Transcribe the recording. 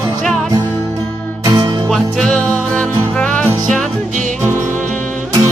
ฉัน ว่าเธอนั้นรักฉันจริง